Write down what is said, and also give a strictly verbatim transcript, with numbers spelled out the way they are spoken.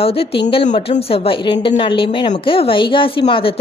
அதாவது திங்கள் மற்றும் செவ்வாய் ரெண்டு நாள்லையுமே நமக்கு வைகாசி மாதத்தில்.